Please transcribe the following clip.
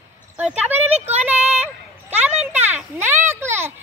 ओळखा बरं मी कोण आहे? काय म्हणता? नाही ऐकलं?